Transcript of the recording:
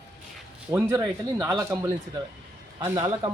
108ಅಲ್ಲಿ 4 ambulance ಇದ್ದಾವೆ. ಆ 4.